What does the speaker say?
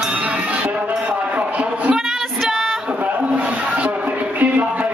Go on, Alistair! So if they can keep that.